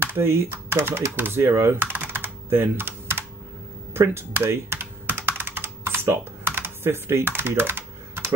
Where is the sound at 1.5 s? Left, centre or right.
Right.